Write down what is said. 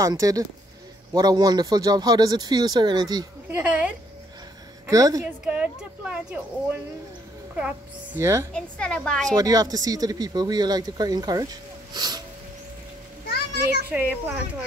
Planted. What a wonderful job. How does it feel, Serenity? Good. Good? It feels good to plant your own crops. Yeah? Instead of buying. So what do you have to see to the people who you like to encourage? Make sure you plant.